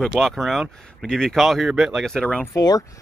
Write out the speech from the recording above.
Quick walk around. I'm gonna give you a call here a bit, like I said, around 4.